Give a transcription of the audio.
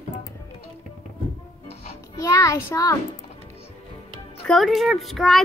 Yeah, I saw. Go to subscribe.